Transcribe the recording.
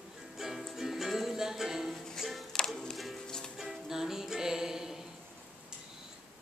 Lovely hula hands, ʻulima nani ē.